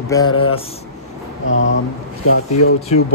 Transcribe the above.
Badass. It's got the O2